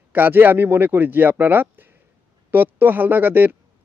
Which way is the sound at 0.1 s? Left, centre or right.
Right.